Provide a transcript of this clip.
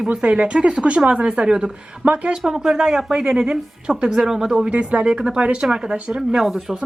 Buse ile. Çünkü squishy malzemesi arıyorduk. Makyaj pamuklarından yapmayı denedim. Çok da güzel olmadı. O videoyu sizlerle yakında paylaşacağım arkadaşlarım. Ne olursa olsun.